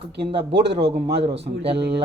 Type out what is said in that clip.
కింద బూడిద రోగం మాదిరి వస్తుంది, తెల్ల.